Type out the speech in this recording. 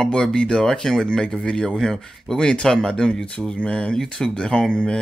My boy B-Dub, I can't wait to make a video with him. But we ain't talking about them YouTubes, man. YouTube the homie, man.